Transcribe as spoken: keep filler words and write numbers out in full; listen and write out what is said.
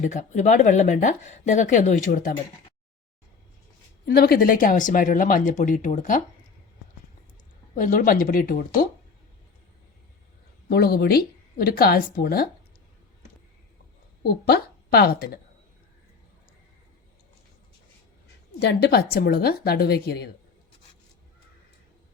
എടുക്കാം. ഒരുപാട് വെള്ളം വേണ്ട, നിങ്ങൾക്ക് ഒന്ന് ഒഴിച്ചു കൊടുത്താൽ മതി. ഇനി നമുക്കിതിലേക്ക് ആവശ്യമായിട്ടുള്ള മഞ്ഞൾപ്പൊടി ഇട്ട് കൊടുക്കാം. ഒരു നുള്ളു മഞ്ഞൾപ്പൊടി ഇട്ട് കൊടുത്തു. മുളക് പൊടി ഒരു കാൽ സ്പൂണ്, ഉപ്പ് പാകത്തിന്, രണ്ട് പച്ചമുളക് നടുവേ കീറിയത്.